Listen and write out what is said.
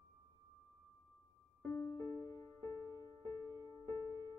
(no speech)